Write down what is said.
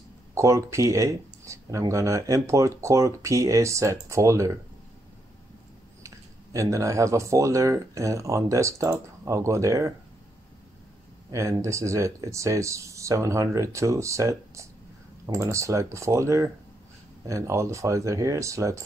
Korg PA, and I'm gonna import Korg PA set folder. And then I have a folder on desktop. I'll go there, and this is it. It says 702 set. I'm gonna select the folder, and all the files are here. Select